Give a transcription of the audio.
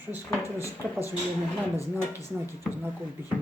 Wszystko teraz dopasujemy. Mamy znaki, znaki to znaków będziemy.